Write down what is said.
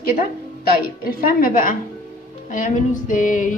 كده. طيب الفم بقى هنعمله إزاي؟